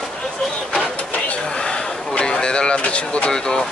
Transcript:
자, 우리 네덜란드 친구들도.